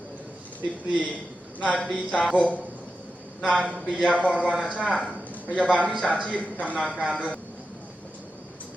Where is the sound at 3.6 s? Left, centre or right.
Right.